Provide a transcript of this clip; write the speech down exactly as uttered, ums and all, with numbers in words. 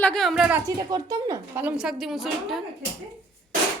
লাগে, আমরা রাঁচিতে করতাম না পালং শাক দিয়ে মুসুরির ডাল।